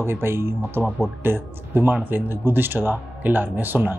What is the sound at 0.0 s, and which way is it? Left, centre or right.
Speech, right.